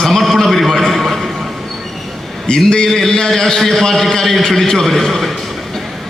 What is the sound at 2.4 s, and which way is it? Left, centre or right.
Speech, left.